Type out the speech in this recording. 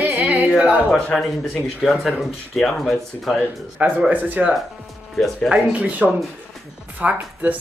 Die wahrscheinlich ein bisschen gestört sein und sterben, weil es zu kalt ist. Also es ist ja eigentlich schon Fakt, dass